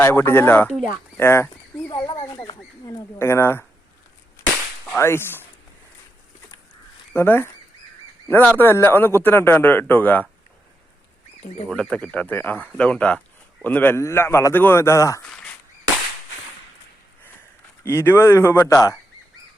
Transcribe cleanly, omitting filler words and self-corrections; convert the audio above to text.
പൊട്ടിച്ചല്ലോ. കിട്ടൂല. ഏ? ഈ വെള്ള ഭാഗം ഞാൻ നോക്കി. എങ്ങനാ? ഐസ് എന്നിട്ടേ ഞാൻ നേരത്തെ വല്ല ഒന്ന് കുത്തിനിട്ട് കണ്ട് ഇട്ട് നോക്കുക. ഇവിടത്തെ കിട്ടാത്ത. ആ, ഇതാ കൊണ്ടാ ഒന്ന് വെല്ല വള്ളത്തിൽ ഇതാ 20 രൂപ ട്ടാ.